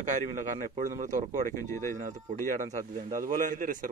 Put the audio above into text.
കാര്യമില്ല. കാരണം എപ്പോഴും നമ്മൾ തുറക്കുകയും അടയ്ക്കുകയും ചെയ്താൽ ഇതിനകത്ത് പൊടി ചാടാൻ സാധ്യതയുണ്ട്. അതുപോലെ ഇത് റിസർവ്.